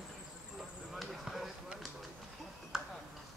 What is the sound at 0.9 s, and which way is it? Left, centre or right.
Basketball bounce, centre.